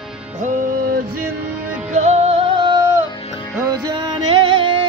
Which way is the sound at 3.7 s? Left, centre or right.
Right.